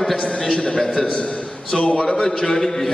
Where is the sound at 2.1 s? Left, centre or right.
Left.